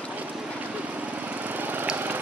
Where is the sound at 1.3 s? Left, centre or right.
Right.